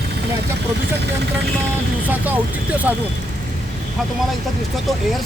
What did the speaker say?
आणि आजच्या प्रदूषण नियंत्रण दिवसाचं औचित्य साधून हा तुम्हाला इथं दिसतो तो एअर.